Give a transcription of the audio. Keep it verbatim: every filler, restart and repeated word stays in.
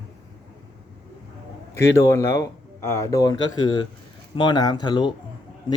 คือโดนแล้วโดนก็คือหม้อน้ำทะลุ